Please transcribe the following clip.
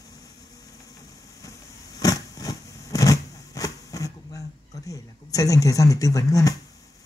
Cũng có thể là cũng sẽ dành thời gian để tư vấn luôn.